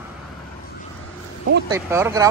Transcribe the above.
Puta, y peor grabar.